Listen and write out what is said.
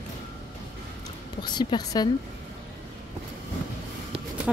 Pour 6 personnes.